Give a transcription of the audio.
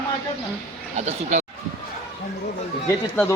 आता चुका घे तिथला.